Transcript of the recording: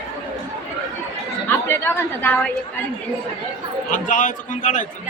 आपल्या दोघांचा दावा एक काढून. आणि जावायचं कोण काढायचं?